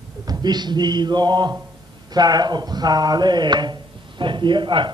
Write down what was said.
Hvis ledere plejer at prale af, at det er.